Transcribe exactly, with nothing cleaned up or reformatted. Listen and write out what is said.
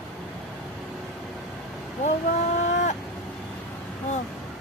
Wawa. Oh.